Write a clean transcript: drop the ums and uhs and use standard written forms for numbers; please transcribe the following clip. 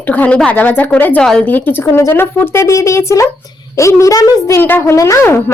একটুখানি ভাজা ভাজা করে জল দিয়ে কিছুক্ষণের জন্য ফুটতে দিয়ে দিয়েছিলাম। এই নিরামিষ দিনটা হলে না।